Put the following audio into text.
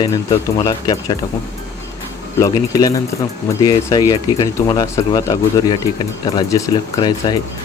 नंतर तुम्हाला कॅप्चा टाकून लॉग इन केल्यानंतर मध्ये यायचं आहे. या ठिकाणी तुम्हाला सर्वात अगोदर या ठिकाणी राज्य सिलेक्ट करायचं आहे.